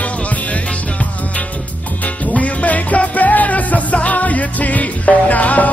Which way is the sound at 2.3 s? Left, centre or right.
Left.